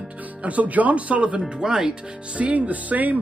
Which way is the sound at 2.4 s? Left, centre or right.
Right.